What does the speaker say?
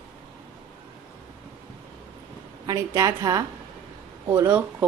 आणि त्यात हा ओलं.